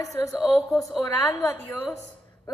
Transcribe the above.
Nuestros ojos orando a Dios.